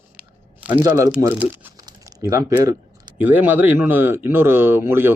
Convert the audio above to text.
அஞ்சால் அலுப்பு மருந்து, இதுதான் பேர். இதே மாதிரி இன்னொரு மூலிகை.